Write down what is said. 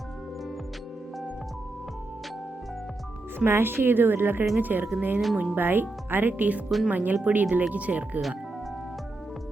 Smash ചെയ്ത് ഉരുളക്കിഴങ്ങ് ചേർക്കുന്നതിന് മുൻപായി 1/2 ടീസ്പൂൺ മഞ്ഞൾപ്പൊടി ഇതിലേക്ക് ചേർക്കുക.